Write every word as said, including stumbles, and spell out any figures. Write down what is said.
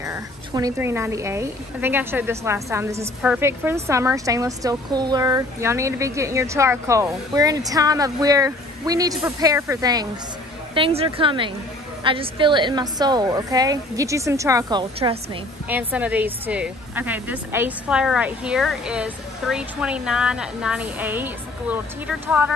twenty-three ninety-eight. I think I showed this last time. This is perfect for the summer, stainless steel cooler. Y'all need to be getting your charcoal. We're in a time of where we need to prepare for things. Things are coming. I just feel it in my soul, okay? Get you some charcoal, trust me. And some of these too. Okay, this Ace Flyer right here is three twenty-nine ninety-eight. It's like a little teeter-totter.